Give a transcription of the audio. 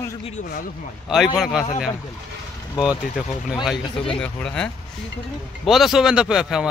Video बना दो हमारी। आईफोन कहाँ से लिया? बहुत ही देखो अपने भाई का शोभेंद्र का थोड़ा है, बहुत शोभेंद्र पे।